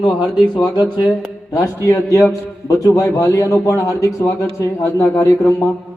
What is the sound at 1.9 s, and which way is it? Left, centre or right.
A man's voice, left.